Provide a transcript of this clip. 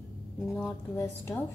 Northwest of.